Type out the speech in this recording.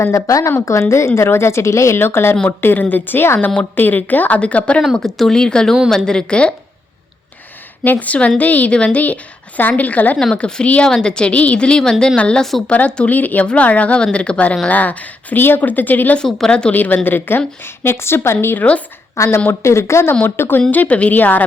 வந்தப்போ நமக்கு வந்து இந்த ரோஜா செடியில் எல்லோ கலர் மொட்டு இருந்துச்சு. அந்த மொட்டு இருக்குது. அதுக்கப்புறம் நமக்கு துளிர்களும் வந்திருக்கு. நெக்ஸ்ட் வந்து இது வந்து சாண்டில் கலர் நமக்கு ஃப்ரீயாக வந்த செடி. இதுலேயும் வந்து நல்லா சூப்பராக துளிர் எவ்வளோ அழகாக வந்திருக்கு பாருங்களேன். ஃப்ரீயாக கொடுத்த செடியில் சூப்பராக துளிர் வந்திருக்கு. நெக்ஸ்ட்டு பன்னீர் ரோஸ், அந்த மொட்டு இருக்குது. அந்த மொட்டு கொஞ்சம் இப்போ விரிய.